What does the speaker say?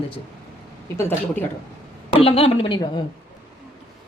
வந்துச்சு. இப்போ இந்த தட்டில் கொட்டி காட்டுறோம். எல்லாம் தான் பண்ணிடுறோம்.